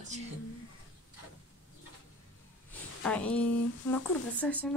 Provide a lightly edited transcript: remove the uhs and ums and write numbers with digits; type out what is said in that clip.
A i no kurde, co ja chciałam.